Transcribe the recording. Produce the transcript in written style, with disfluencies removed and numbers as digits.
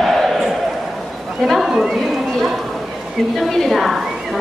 背番号18、ミッドフィルダー。